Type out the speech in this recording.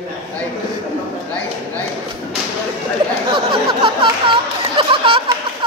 Right, right, right.